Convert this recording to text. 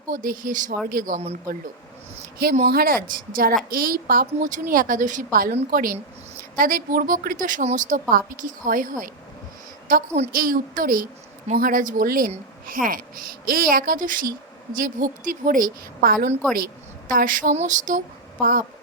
দেহে স্বর্গে গমন করল। হে মহারাজ, যারা এই পাপমোচনী একাদশী পালন করেন তাদের পূর্বকৃত সমস্ত পাপই কি ক্ষয় হয়? তখন এই উত্তরে মহারাজ বললেন, হ্যাঁ, এই একাদশী যে ভক্তি ভরে পালন করে তার সমস্ত পাপ।